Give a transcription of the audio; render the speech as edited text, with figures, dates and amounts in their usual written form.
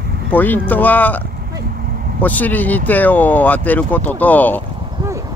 ポイントは、お尻に手を当てることと、はい。